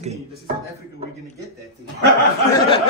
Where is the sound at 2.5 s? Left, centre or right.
Centre.